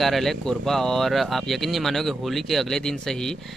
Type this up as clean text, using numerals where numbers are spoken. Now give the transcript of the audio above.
कार्यालय कोरबा। और आप यकीन नहीं मानोगे, होली के अगले दिन से ही।